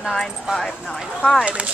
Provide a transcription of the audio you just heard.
9595.